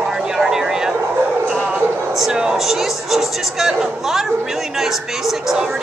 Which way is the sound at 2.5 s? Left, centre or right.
Centre.